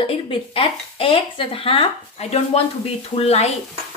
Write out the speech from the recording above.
A little bit add eggs and half. I don't want to be too light.